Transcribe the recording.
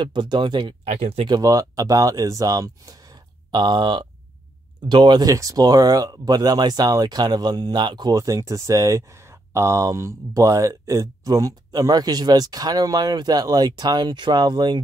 But the only thing I can think of about is Dora the Explorer, but that might sound like kind of a not cool thing to say. But America Chavez kind of reminded me of that like time traveling.